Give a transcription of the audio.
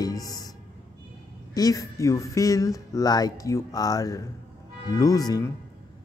If you feel like you are losing.